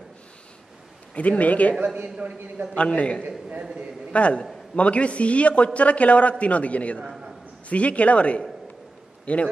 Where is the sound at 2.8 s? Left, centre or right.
Left.